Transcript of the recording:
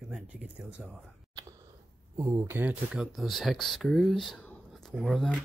Recommend you get those off. Okay, I took out those hex screws, 4 of them.